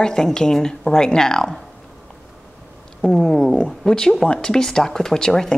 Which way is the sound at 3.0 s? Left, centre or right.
Centre.